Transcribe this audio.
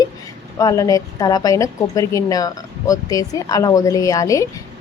వాళ్ళ తలపైన కొబ్బరి గిన్నె ఒత్తేసి అలా వదిలేయాలి.